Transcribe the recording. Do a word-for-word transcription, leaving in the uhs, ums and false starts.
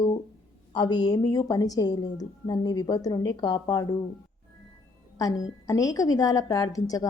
అవి ఏమియూ పని చేయలేదు. నన్నీ విపత్తు నుండి కాపాడు అని అనేక విధాల ప్రార్థించగా.